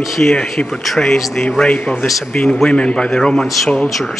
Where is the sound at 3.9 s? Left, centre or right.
Centre.